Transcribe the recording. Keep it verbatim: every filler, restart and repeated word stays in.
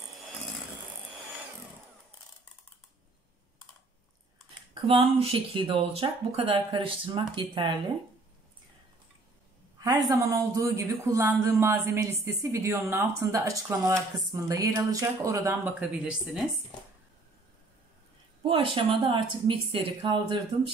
Kıvam bu şekilde olacak. Bu kadar karıştırmak yeterli. Her zaman olduğu gibi kullandığım malzeme listesi videomun altında açıklamalar kısmında yer alacak. Oradan bakabilirsiniz. Bu aşamada artık mikseri kaldırdım.